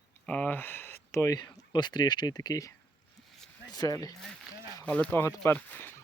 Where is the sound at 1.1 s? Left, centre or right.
Left.